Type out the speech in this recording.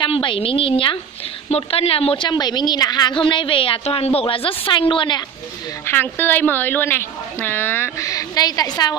170.000 nhá. Một cân là 170.000 ạ. Hàng hôm nay về toàn bộ là rất xanh luôn đấy ạ. Hàng tươi mới luôn này. Đó. Đây tại sao?